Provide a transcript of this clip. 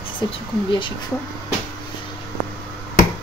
C'est le truc qu'on oublie à chaque fois.